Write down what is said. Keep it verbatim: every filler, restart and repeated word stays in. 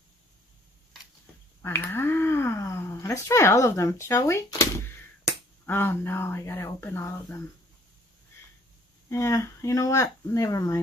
Wow. Let's try all of them, shall we? Oh no, I gotta open all of them. Yeah, you know what? Never mind.